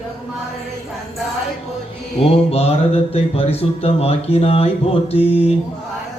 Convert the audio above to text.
ஓம் பாரதத்தை பரிசுத்தமாக்கினாய் போற்றி.